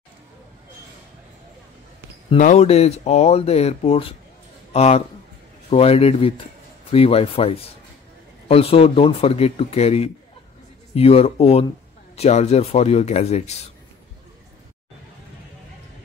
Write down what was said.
Nowadays, all the airports are provided with free Wi-Fi's. Also, don't forget to carry your own charger for your gadgets.